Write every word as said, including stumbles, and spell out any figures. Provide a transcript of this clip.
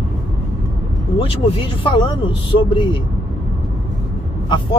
O último vídeo falando sobre a forma